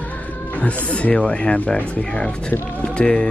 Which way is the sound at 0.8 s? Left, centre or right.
Left.